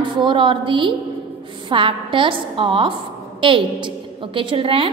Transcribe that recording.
4 are the factors of 8. Okay children.